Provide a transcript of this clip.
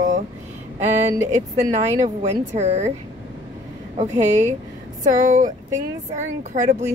And it's the Nine of Winter. Okay, so things are incredibly